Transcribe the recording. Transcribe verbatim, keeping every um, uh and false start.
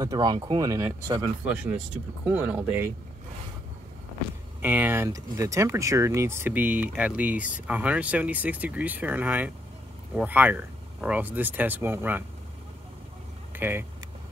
Put the wrong coolant in it, so I've been flushing this stupid coolant all day. And the temperature needs to be at least a hundred seventy-six degrees Fahrenheit or higher, or else this test won't run. Okay.